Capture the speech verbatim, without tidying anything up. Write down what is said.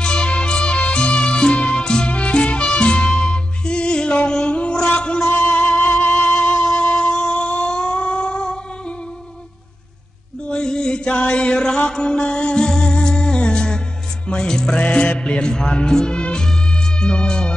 พี่หลงรักน้อง ด้วยใจรักแน่ ไม่แปรเปลี่ยนผัน นอก